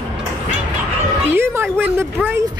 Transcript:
You might win the Brave.